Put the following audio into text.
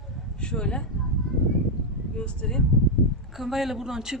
Şöyle göstereyim. Kamerayla buradan çık.